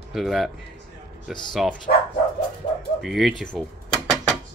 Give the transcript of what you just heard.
Look at that. Just soft. Beautiful.